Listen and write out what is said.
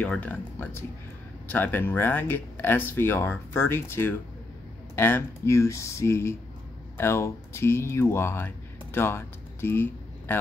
Are done. Let's see. Type in reg svr 32 mucltui.dll.